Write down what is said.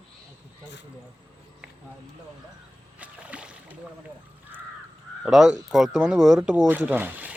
എടാ, കുളത്ത് വന്ന് വേറിട്ട് പോവച്ചിട്ടാണ്.